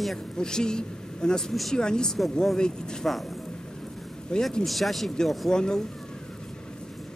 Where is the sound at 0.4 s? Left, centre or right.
Left.